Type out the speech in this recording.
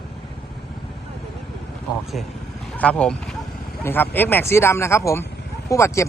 โอเค ครับผม นี่ครับ X Max สีดำนะครับผม ผู้บาดเจ็บ